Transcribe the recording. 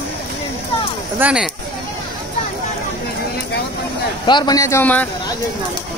அதானே கவர் பண்ணியாச்சாமா?